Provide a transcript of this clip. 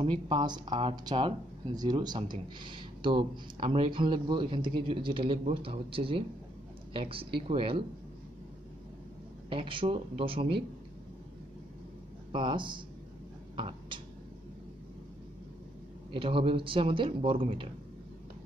5840 something. তো আমরা এখানে লিখবো, এখান থেকে যেটা লিখবো তা হচ্ছে যে এক্স ইকুয়াল 100.58, এটা হবে হচ্ছে আমাদের বর্গমিটার।